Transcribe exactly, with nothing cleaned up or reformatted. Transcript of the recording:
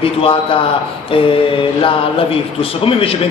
Abituata eh, la, la Virtus. Come invece